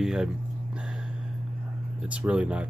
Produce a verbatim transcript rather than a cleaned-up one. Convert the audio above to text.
I'm, it's really not.